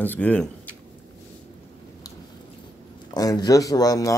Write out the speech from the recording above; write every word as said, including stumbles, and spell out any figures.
That's good. And just the right amount.